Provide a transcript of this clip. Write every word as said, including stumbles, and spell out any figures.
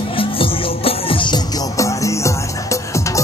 Feel your body, shake your body hot.